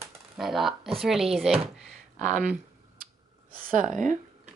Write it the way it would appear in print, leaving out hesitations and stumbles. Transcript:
Like that. It's really easy. So.